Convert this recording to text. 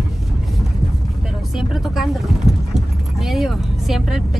Pero siempre tocándolo. Medio, siempre el